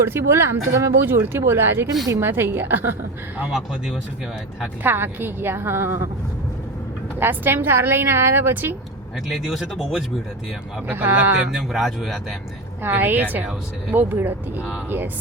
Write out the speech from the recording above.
જોરથી બોલો. આમ તો તમે બહુ જોરથી બોલો, આજે કેમ ધીમા થઈ ગયા? આમ આખો દિવસ શું કહેવાય, થાકી થાકી ગયા, હા. લાસ્ટ ટાઈમ થાર લઈને આવ્યા હતા પછી. એટલે એ દિવસે તો બહુ જ ભીડ હતી એમ. આપણે કલાક તો એમને એમ રાહ જોયા હતા એમને કે ક્યારે એ છે. આવશે. બહુ ભીડ હતી. યસ.